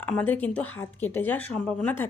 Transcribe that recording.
আমাদের কিন্তু হাত কেটে যাওয়ার সম্ভাবনা থাকে।